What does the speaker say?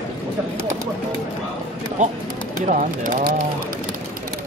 어? 일어나는데, 아.